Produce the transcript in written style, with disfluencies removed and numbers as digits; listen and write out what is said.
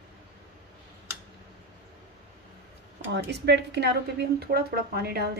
और इस ब्रेड के किनारों पे भी हम थोड़ा थोड़ा पानी डाल